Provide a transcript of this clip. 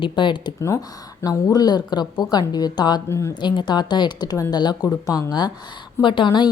கண்டிப்பாக எடுத்துக்கணும். நான் ஊரில் இருக்கிறப்போ எங்கள் தாத்தா எடுத்துகிட்டு வந்தெல்லாம் கொடுப்பாங்க. பட் ஆனால்.